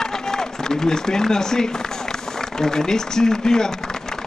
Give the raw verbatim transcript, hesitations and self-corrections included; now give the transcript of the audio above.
Så det bliver spændende at se, hvad Renés tid bliver.